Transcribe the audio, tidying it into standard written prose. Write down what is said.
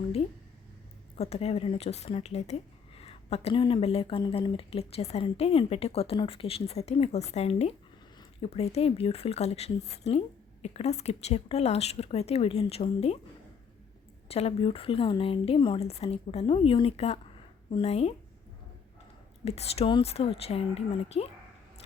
అండి. కొత్తగా ఎవరైనా చూస్తున్నట్లయితే పక్కనే ఉన్న బెల్ ఐకాన్ కానీ మీరు క్లిక్ చేశారంటే నేను పెట్టే కొత్త నోటిఫికేషన్స్ అయితే మీకు వస్తాయండి. ఇప్పుడైతే ఈ బ్యూటిఫుల్ కలెక్షన్స్ని ఇక్కడ స్కిప్ చేయకుండా లాస్ట్ వరకు అయితే వీడియోని చూడండి. చాలా బ్యూటిఫుల్గా ఉన్నాయండి మోడల్స్ అన్నీ కూడాను, యూనిక్గా ఉన్నాయి. విత్ స్టోన్స్తో వచ్చాయండి మనకి.